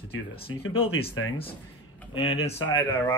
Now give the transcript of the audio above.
To do this. And you can build these things, and inside.